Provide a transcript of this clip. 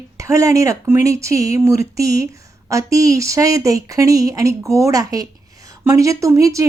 विठ्ठल आणि रक्मिणीची मूर्ती अतिशय देखणी आणि गोड आहे. म्हणजे तुम्ही जे.